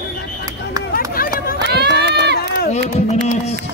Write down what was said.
8 minutes.